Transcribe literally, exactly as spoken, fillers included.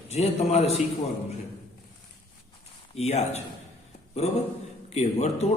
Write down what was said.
જે તમારે શીખવાનું છે એ આ છે, બરોબર? કે વર્તુળ.